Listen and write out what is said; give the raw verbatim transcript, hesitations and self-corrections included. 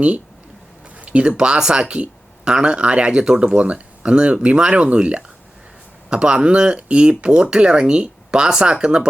ഇത് പാസ്സാക്കി ആണ് ആ രാജ്യത്തോട്ട് പോകുന്നത്. അന്ന് വിമാനമൊന്നുമില്ല. അപ്പോൾ അന്ന് ഈ പോർട്ടിലിറങ്ങി പാസ്സാക്കുന്ന.